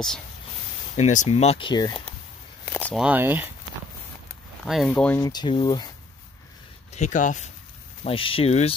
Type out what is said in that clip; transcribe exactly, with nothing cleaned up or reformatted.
In this muck here. So I, I am going to take off my shoes.